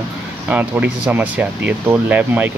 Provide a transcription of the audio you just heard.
थोड़ी सी समस्या आती है। तो लैब माइक।